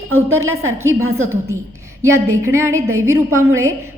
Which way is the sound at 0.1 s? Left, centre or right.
Right.